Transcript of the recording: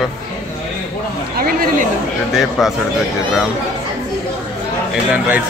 டே pass எடுத்து வச்சிருக்கிறோம். இதுதான் ரைட்.